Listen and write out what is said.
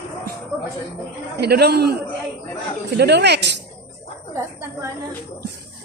Si Dodong Rex.